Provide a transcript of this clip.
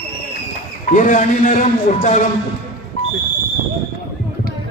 இரு அணியினரும் உற்சாகம்.